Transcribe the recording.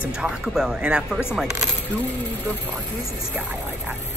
Some Taco Bell. And at first I'm like, who the fuck is this guy? Like,